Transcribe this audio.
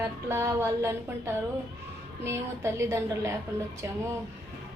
అట్లా వాళ్ళు అనుకుంటారు, మేము తల్లిదండ్రులు లేకుండా వచ్చాము.